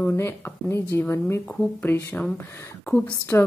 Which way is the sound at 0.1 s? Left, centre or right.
Left.